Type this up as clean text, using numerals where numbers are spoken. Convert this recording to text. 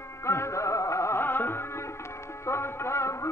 Yeah.